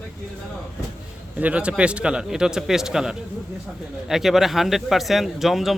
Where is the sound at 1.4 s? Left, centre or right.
Centre.